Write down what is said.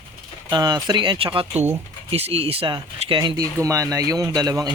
3 at saka 2 is iisa. Kaya hindi gumana yung dalawang.